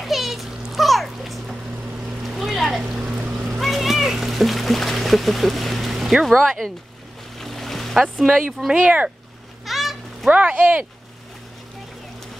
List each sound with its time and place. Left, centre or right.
0.0 s a sound: centre
2.2 s boat: centre
2.8 s a sound: centre
3.4 s splash: centre
7.3 s boat: centre
8.7 s speech: right
9.7 s honk: centre
10.3 s speech: right